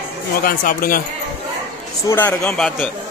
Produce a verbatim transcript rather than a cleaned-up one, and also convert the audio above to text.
உட்காந்து சாப்பிடுங்க, சூடாக இருக்கும் பார்த்து.